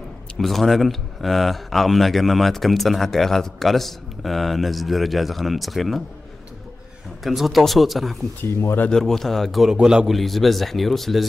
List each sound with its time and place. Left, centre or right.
0.4 s speech: centre
7.2 s speech: centre
8.4 s speech: left
8.9 s speech: centre